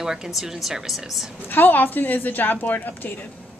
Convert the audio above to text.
I work in student services. How often is the job board updated?